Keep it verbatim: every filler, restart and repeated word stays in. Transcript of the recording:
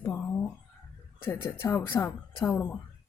பாவம். சரி சரி, சாப்பிடு சாப்பிடு சாப்பிடுமா.